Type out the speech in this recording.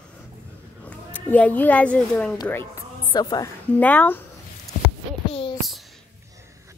Yeah, you guys are doing great so far. Now, it is